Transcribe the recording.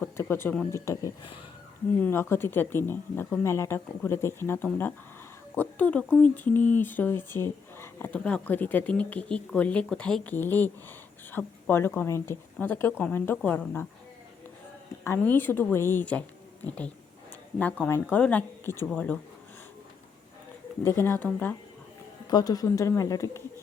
প্রত্যেক বছর মন্দিরটাকে অক্ষয় তৃতীয়ার দিনে। দেখো মেলাটা ঘুরে দেখে না তোমরা, কত রকমের জিনিস রয়েছে। আর তোমরা অক্ষয় তৃতীয়ার দিনে কী কী করলে, কোথায় গেলে, সব বলো কমেন্টে। তোমরা তো কেউ কমেন্টও করো না, আমি শুধু বলেই যাই এটাই, না কমেন্ট করো না কিছু বলো। দেখে নাও তোমরা কত সুন্দর মেলাটা, কী।